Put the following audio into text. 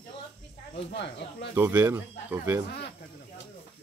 Osmar, Tô vendo, tô vendo.